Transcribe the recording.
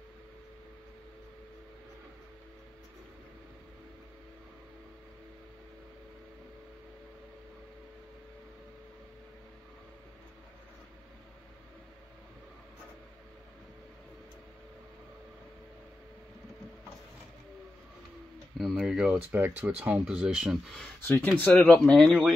And there you go, it's back to its home position. So you can set it up manually.